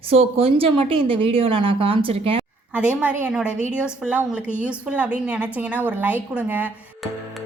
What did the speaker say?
So கொஞ்சம் மட்டும் இந்த வீடியோவில் நான் காமிச்சிருக்கேன். அதே மாதிரி என்னோடய வீடியோஸ் ஃபுல்லாக உங்களுக்கு யூஸ்ஃபுல் அப்படின்னு நினச்சிங்கன்னா ஒரு லைக் கொடுங்க.